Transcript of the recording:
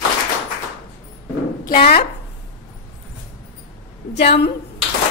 Clap. Jump.